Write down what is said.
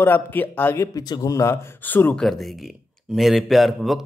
और आपके आगे पीछे घूमना शुरू कर देगी। मेरे प्यार।